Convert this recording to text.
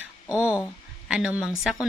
O anumang sakuna.